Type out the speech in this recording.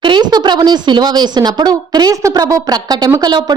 క్రీస్తు ప్రభుని సిలువ వేసినప్పుడు క్రీస్తు ప్రభు ప్రక్కటెముకలో.